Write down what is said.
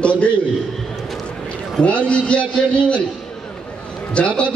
तर्कै होइन। उहाँहरूको इतिहास हेर्ने हो भने झापा।